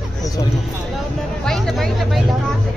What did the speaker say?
బయట బయట బయట.